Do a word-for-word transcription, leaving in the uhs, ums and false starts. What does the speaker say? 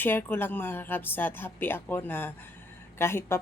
Share ko lang, mga kakabsat, happy ako na kahit pa.